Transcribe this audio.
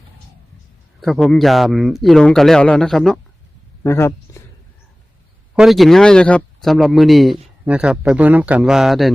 ครับผม ยามอีหลงก็แล้วแล้วนะครับเนาะ นะครับ พอได้กินงายนะครับ สำหรับมื้อนี้นะครับ ไปเบิ่งนำกันว่าได้